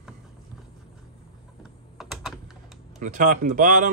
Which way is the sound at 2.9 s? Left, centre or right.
Right.